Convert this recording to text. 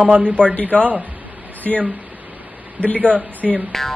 आम आदमी पार्टी का सीएम, दिल्ली का सीएम।